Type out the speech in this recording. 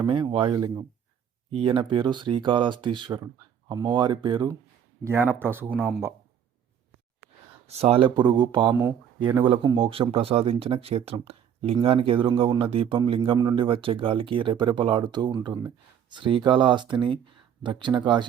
వాయులింగం. ఈయన పేరు శ్రీకాళహస్తీశ్వరుడు. అమ్మవారి పేరు జ్ఞానప్రసూనాంబ. సాలెపురుగు, పాము, ఏనుగులకు మోక్షం ప్రసాదించిన క్షేత్రం. లింగానికి ఎదురుగా ఉన్న దీపం లింగం నుండి వచ్చే గాలికి రెపరెపలాడుతూ ఉంటుంది. శ్రీకాళహస్తిని దక్షిణ కాశీ.